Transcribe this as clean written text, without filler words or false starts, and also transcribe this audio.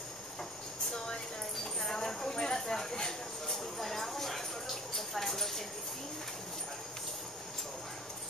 No, en Nicaragua, como era Nicaragua, yo me acuerdo como para el 85.